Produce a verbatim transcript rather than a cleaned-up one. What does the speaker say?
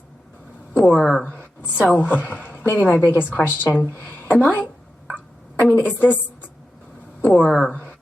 Or. So, maybe my biggest question, am I. I mean, is this. Or.